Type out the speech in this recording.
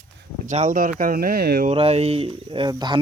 জাল দেওয়ার কারণে ওরা এই ধান।